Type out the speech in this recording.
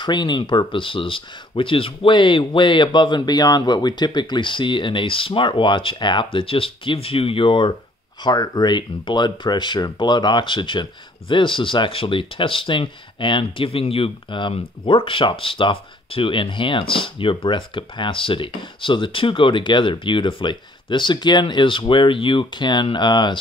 training purposes, which is way, way above and beyond what we typically see in a smartwatch app that just gives you your heart rate and blood pressure and blood oxygen. This is actually testing and giving you workshop stuff to enhance your breath capacity. So the two go together beautifully. This again is where you can